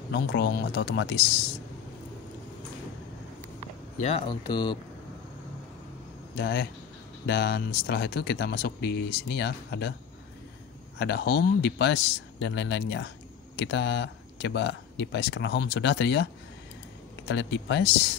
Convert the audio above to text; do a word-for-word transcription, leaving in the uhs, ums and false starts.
nongkrong atau otomatis. Ya, untuk ya, eh dan setelah itu kita masuk di sini ya, ada ada home, device, dan lain-lainnya. Kita coba device karena home sudah tadi ya. Kita lihat device.